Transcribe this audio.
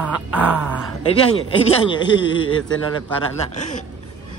Ah, ese no le para nada.